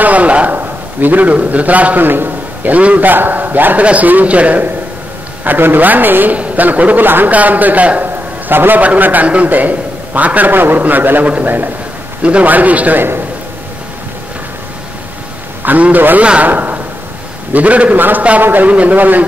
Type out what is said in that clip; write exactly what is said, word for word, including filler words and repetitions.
వల్ల విదురుడు ధృతరాష్ట్రుణ్ణి ఎంత జాగ్రత్తగా సేవించాడు. అటువంటి వాడిని తన కొడుకుల అహంకారంతో ఇట్లా సభలో పట్టుకున్నట్టు అంటుంటే మాట్లాడకుండా ఊరుకున్నాడు, బెల్లం కొట్టింది ఆయన. ఎందుకంటే వాడికి ఇష్టమైంది. అందువల్ల విదురుడికి మనస్తాపం కలిగింది. ఎందువల్ల?